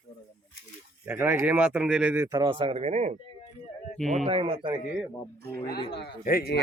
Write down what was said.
ఎకరానికి ఏమాత్రం తెలియదు తర్వాత సంగతి కానీ చూడటానికి మొత్తానికి అబ్బో ఇది.